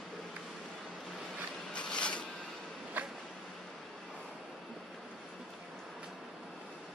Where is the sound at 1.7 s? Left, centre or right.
Left.